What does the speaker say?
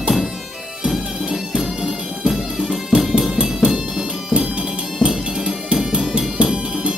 (no speech)